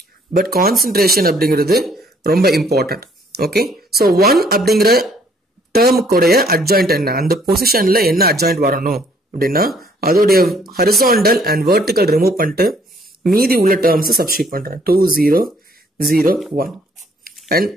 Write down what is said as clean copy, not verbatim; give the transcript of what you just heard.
But concentration அப்படிங்கிறது ரொம்ப important. Okay, so 1 அப்படிங்கிற டேர்முக்குடைய அட்ஜாயிண்ட் என்ன, அந்த பொசிஷன்ல என்ன அட்ஜாயிண்ட் வரணும் அப்படின்னா அதோடைய horizontal and vertical remove பண்ணிட்டு மீதி உள்ள டேர்ம்ஸ் சப்ஸ்டியூட் பண்றேன். 2 0 0 1 அண்ட்.